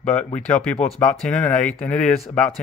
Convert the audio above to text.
But we tell people it's about 10 and an eighth, and it is about 10.